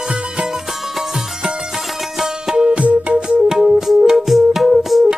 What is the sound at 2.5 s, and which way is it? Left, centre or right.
Music, right.